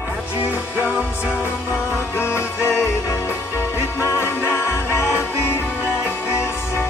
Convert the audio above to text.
Had you come some other day, then it might not have been like this.